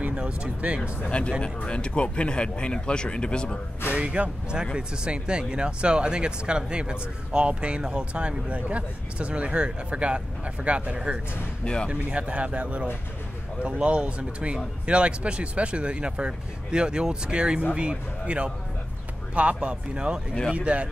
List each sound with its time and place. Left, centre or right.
1.1 s speech: left
3.9 s speech: right
11.6 s speech: left
11.9 s a man's voice: right
13.8 s a man's voice: right